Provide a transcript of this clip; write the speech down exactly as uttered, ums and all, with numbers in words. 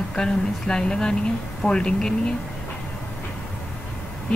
कर हमें सिलाई लगानी है फोल्डिंग के लिए।